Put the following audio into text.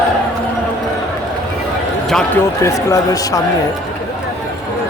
জাতীয় প্রেস ক্লাবের সামনে।